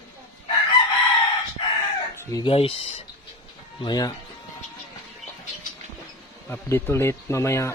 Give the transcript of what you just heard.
Sige guys, maya update ulit mamaya.